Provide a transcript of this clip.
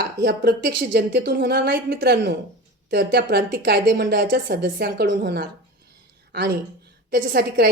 ह्या प्रत्यक्ष जनतेतून होणार नाहीत मित्रांनो, तर त्या प्रांतिक कायदे मंडळाच्या सदस्यांकडून होणार आणि त्याच्यासाठी.